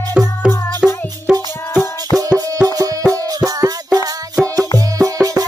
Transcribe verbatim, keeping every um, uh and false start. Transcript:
मैया के राजा ने।